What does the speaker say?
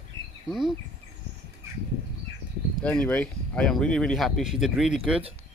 Anyway, I am really, really happy. She did really good.